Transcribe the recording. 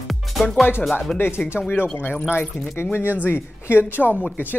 Còn quay trở lại vấn đề chính trong video của ngày hôm nay thì những cái nguyên nhân gì khiến cho một cái chiếc